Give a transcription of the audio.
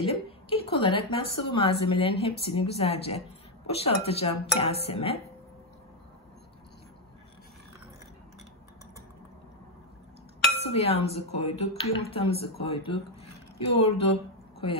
İlk olarak ben sıvı malzemelerin hepsini güzelce boşaltacağım kaseme. Sıvı yağımızı koyduk, yumurtamızı koyduk, yoğurdu koyalım.